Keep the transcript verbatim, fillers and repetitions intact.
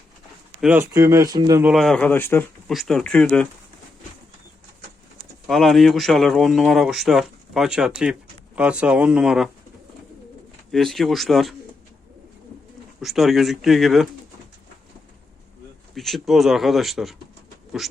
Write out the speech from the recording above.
Biraz tüy mevsiminden dolayı arkadaşlar. Kuşlar tüyde. Alan iyi kuş alır. on numara kuşlar. Paça, tip, kasa on numara. Eski kuşlar. Kuşlar gözüktüğü gibi. Bir çit boz arkadaşlar.